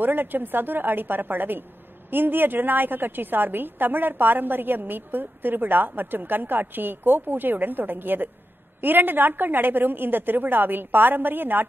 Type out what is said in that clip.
1 லட்சம் சதுர அடி பரப்பளவில் இந்திய ஜனநாயக கட்சி சார்பில் தமிழர் பாரம்பரிய மீட்பு திருவிழா மற்றும் கண்காட்சி கோபூஜையுடன் தொடங்கியது. 2 நாட்கள் நடைபெறும் இந்த திருவிழாவில் பாரம்பரிய நாட்டு